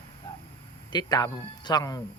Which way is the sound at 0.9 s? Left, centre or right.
Centre.